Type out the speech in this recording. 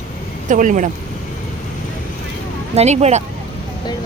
ತಗೊಳ್ಳಿ ಮೇಡಮ್, ನನಗೆ ಬೇಡ.